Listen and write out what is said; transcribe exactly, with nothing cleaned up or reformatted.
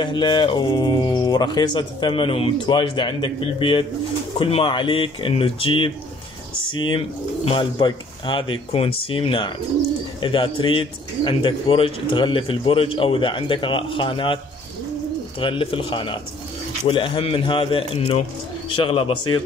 سهلة ورخيصة الثمن ومتواجدة عندك بالبيت. كل ما عليك انه تجيب سيم مال بق، هذا يكون سيم ناعم. إذا تريد عندك برج تغلف البرج، أو إذا عندك خانات تغلف الخانات. والأهم من هذا انه شغلة بسيطة.